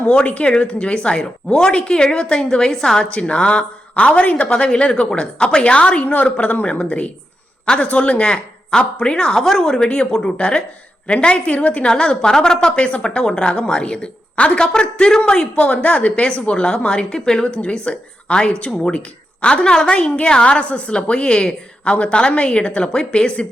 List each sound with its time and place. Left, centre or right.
0.0 s a woman's voice: left
3.1 s a woman's voice: left